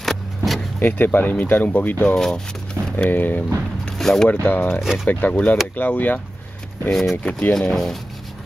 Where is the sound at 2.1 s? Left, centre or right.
Centre.